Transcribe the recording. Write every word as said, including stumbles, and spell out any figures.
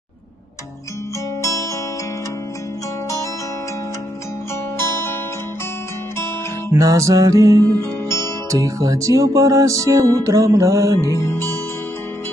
На заре ты ходил по росе утром ранним.